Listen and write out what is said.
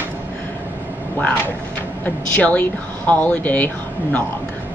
Wow. A jellied holiday nog.